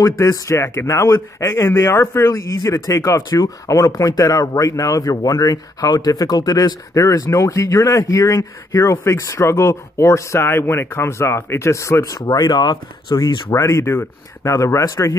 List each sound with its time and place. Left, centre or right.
0.0 s speech: left
12.2 s speech: left
13.5 s speech: left